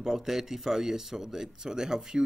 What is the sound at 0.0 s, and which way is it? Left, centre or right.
Speech, centre.